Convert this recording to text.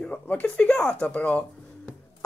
Ma che figata però!